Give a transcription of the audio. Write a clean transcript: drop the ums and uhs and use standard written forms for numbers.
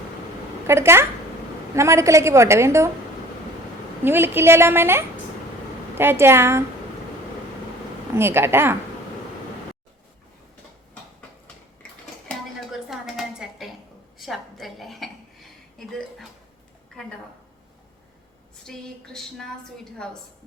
കിടക്കാ, നമ്മ അടുക്കളയ്ക്ക് പോട്ടെ. വീണ്ടും ഇനി വിളിക്കില്ലല്ലോ അമ്മേനെ. ടാറ്റാ, അങ്ങേക്കാട്ടാ. ഞാൻ നിങ്ങൾക്കൊരു സാധനം കാണിച്ചട്ടെ. ശബ്ദല്ലേ ഇത് കണ്ടോ? Sreekrishna sweet house.